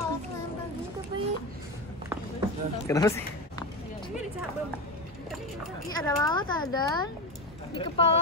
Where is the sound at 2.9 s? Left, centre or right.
Centre.